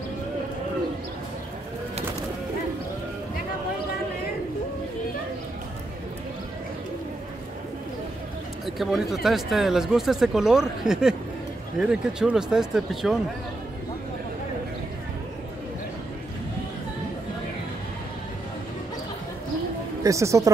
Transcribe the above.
Ay, qué bonito está este. ¿Les gusta este color? Miren qué chulo está este pichón. Esta es otra.